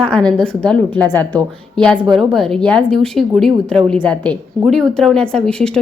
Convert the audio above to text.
आनंदसुद्धा लुटला जातो. याचबरोबर याच दिवशी गुढी उतरवली जाते. गुढी उतरवण्याचा विशिष्ट.